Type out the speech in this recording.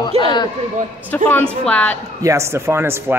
Stefan's flat. Yeah, Stefan is flat.